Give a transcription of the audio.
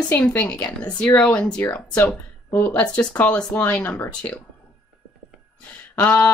The same thing again, the 0 and 0. So let's just call this line number 2.